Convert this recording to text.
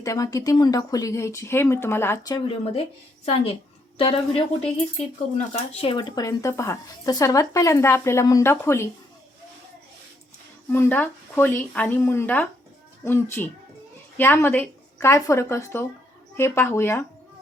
तेव्हा किती मुंडा खोली घ्यायची हे मी तुम्हाला आजच्या व्हिडिओमध्ये सांगेन. तर व्हिडिओ कुठेही स्किप करू नका, शेवटपर्यंत पहा. तर सर्वात पहिल्यांदा आपल्याला मुंडा खोली आणि मुंडा उंची यामध्ये काय फरक असतो हे पाहूया.